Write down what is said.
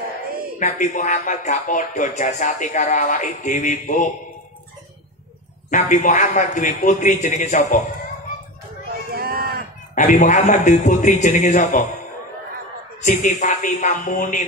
Nabi Muhammad gak padha jasate karo awake dhewe, Bu. Nabi Muhammad duwe putri jenenge sapa? Nabi Muhammad duwe putri jenenge sapa? Siti Fatimah muni.